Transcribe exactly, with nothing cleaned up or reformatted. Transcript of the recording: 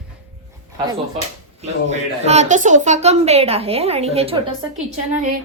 हा sofa plus bed आहे. हा, तर sofa cum bed आहे आणि हे छोटस किचन आहे.